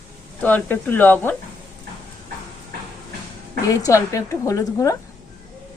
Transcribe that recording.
তো অল্প একটু লবণ দিয়ে দিচ্ছি, অল্প একটু হলুদ গুঁড়ো।